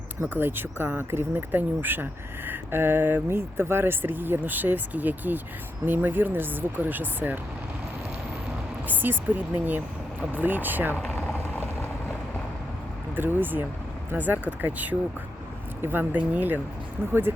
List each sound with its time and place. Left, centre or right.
0.2 s speech: right
8.9 s speech: right
13.1 s speech: right